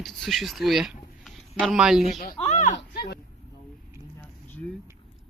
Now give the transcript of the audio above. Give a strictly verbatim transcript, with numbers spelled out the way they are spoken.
Тут существує. Нормальний. Меня Джи.